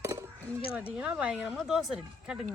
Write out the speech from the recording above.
இங்கே பார்த்தீங்கன்னா பயங்கரமாக தோசை ரெடி. காட்டுங்க.